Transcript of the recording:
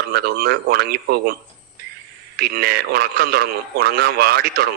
പറഞ്ഞത്. ഒന്ന് ഉണങ്ങിപ്പോകും, പിന്നെ ഉണക്കം തുടങ്ങും, ഉണങ്ങാൻ വാടി തുടങ്ങും.